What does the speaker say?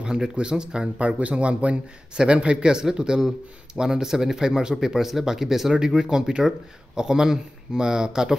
100 questions, কাৰণ পাৰ question 1.75কৈ আছিলে। Total 175 মাৰ্কছৰ paper আছিলে। বাকী বেচেলৰ ডিগ্ৰীত কম্পিউটাৰত অকণমান কাট অফ।